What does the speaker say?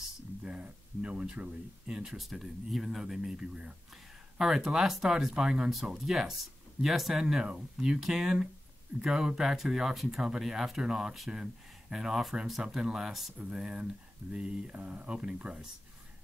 that no one's really interested in, even though they may be rare. All right, the last thought is buying unsold. Yes, yes and no. You can go back to the auction company after an auction and offer him something less than the opening price.